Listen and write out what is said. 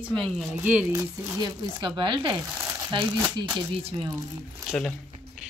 बीच में ही है ये रही, ये इसका बेल्ट है, टाई भी इसी के बीच में होगी। चले।